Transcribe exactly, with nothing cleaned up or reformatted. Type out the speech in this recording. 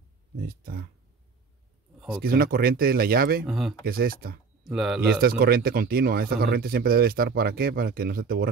Ahí está. Es que es una corriente de la llave, Ajá. que es esta. Y esta es La, la- la- corriente continua. Esta Ajá. corriente siempre debe estar, ¿para qué? Para que no se te borre.